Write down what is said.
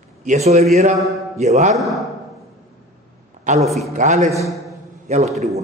Y eso debiera llevar a los fiscales y a los tribunales.